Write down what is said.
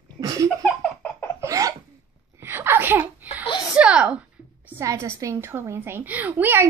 Okay, so besides us being totally insane, we are